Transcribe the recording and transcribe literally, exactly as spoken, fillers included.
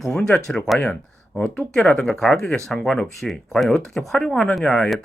부분 자체를 과연 어, 두께라든가 가격에 상관없이 과연 어떻게 활용하느냐에.